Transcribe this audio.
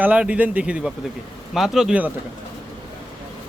Colour design দেখিয়ে দিব আপনাদেরকে, মাত্র 2000 টাকা।